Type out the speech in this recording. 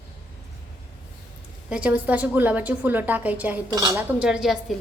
त्याच्यामध्ये अशी गुलाबाची फुलं टाकायची आहेत तुम्हाला, तुमच्याकडे जे असतील.